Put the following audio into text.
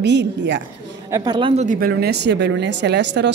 Parlando di bellunesi e bellunesi all'estero,